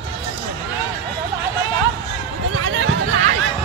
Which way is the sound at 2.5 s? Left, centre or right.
Right.